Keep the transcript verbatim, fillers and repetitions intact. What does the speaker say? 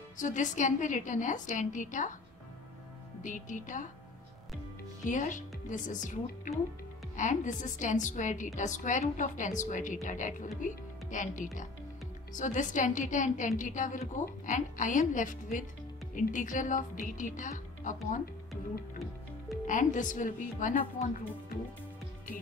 So this can be written as tan theta d theta. Here this is root two and this is tan square theta, square root of tan square theta, that will be tan theta. So this tan theta and tan theta will go, and I am left with integral of d theta upon root two, and this will be one upon root two.